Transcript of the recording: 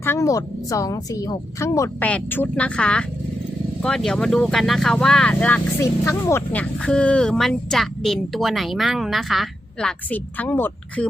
ทั้งหมด 2 4 6 ทั้งหมด 8 ชุดนะคะ ก็เดี๋ยวมาดูกันนะคะว่าหลัก10ทั้งหมดเนี่ยคือมันจะเด่นตัวไหนมั่งนะคะ หลัก10ทั้งหมดคือ